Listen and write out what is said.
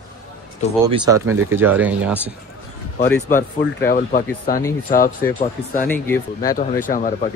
तो वो भी साथ में लेके जा रहे हैं यहाँ से। और इस बार फुल ट्रैवल पाकिस्तानी हिसाब से, पाकिस्तानी गिफ्ट। मैं तो हमेशा हमारा।